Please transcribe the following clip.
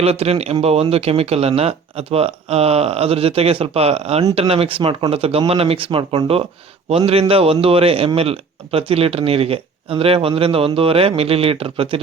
ಸೈಹಲೋತ್ರಿನ್ ಎಂಬ ಒಂದು ಕೆಮಿಕಲನ್ನು ಅಥವಾ ಅದ್ರ ಜೊತೆಗೆ ಸ್ವಲ್ಪ ಅಂಟನ್ನು ಮಿಕ್ಸ್ ಮಾಡಿಕೊಂಡು ಅಥವಾ ಗಮ್ಮನ್ನು ಮಿಕ್ಸ್ ಮಾಡಿಕೊಂಡು 1ರಿಂದ 1.5 ml ಪ್ರತಿ ಲೀಟ್ರ್ ನೀರಿಗೆ, ಅಂದರೆ 1ರಿಂದ 1.5 ಮಿಲಿ ಲೀಟರ್ ಪ್ರತಿ.